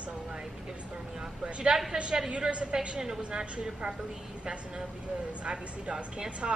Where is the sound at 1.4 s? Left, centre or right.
Right.